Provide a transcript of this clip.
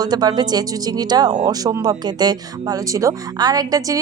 বলতে পারবে যে এঁচোড় চিংড়িটা অসম্ভব খেতে ভালো ছিল। আর একটা জিনিস।